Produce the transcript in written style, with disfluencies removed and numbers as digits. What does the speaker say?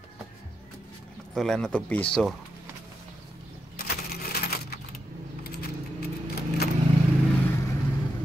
Tula na to piso.